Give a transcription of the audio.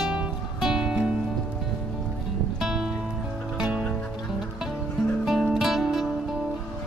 (no speech)